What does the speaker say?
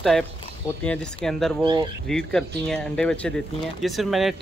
Type होती हैं जिसके अंदर वो ब्रीड करती हैं, अंडे बच्चे देती हैं। ये सिर्फ मैंने।